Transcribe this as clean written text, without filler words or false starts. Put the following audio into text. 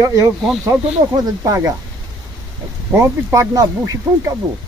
Eu compro só o que eu dou conta de pagar. Eu compro e pago na bucha e pronto, acabou.